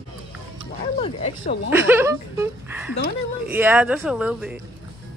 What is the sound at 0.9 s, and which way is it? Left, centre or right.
Speech, left.